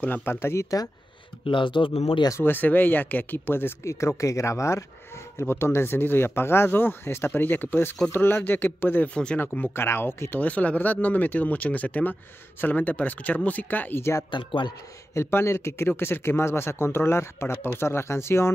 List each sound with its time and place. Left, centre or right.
0.0 s speech: left
1.5 s speech: left
2.4 s speech: left
9.1 s speech: centre
9.8 s speech: left
14.3 s a man's voice: left
15.1 s speech: left